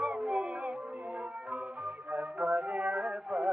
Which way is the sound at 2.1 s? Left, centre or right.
Right.